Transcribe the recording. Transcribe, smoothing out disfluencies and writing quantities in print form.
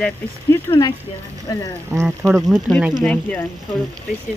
પછી મીઠું નાખી દેવાનું ઓલા. હા, થોડુંક મીઠું નાખી દેવાનું. દેવાનું થોડુંક પછી.